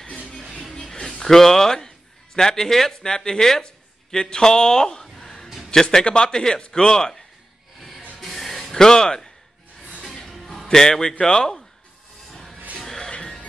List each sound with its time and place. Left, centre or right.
0.7 s music: centre
1.2 s a man's voice: centre
5.0 s a sound: centre
5.7 s speech: centre
8.4 s a sound: centre
10.0 s music: centre
10.7 s speech: centre
12.3 s music: centre